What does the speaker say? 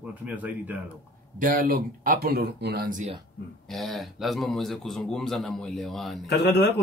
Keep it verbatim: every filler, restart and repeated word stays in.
Unatumia zaidi dialogue. Dialogue hapo ndo unaanzia. Mm. Eh, lazima muweze kuzungumza na muelewane. Katika ndoa yako.